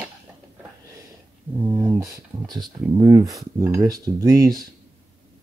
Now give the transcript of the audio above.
And I'll just remove the rest of these.